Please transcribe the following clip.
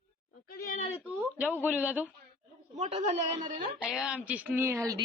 कधी येणार आहे तू? जाऊ गोलू दादू. मोठा झाल्यावर येणार आहे ना? अयो, आमची स्नेहल.